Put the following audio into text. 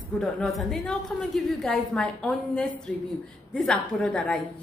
Good or not, and then I'll come and give you guys my honest review. These are products that I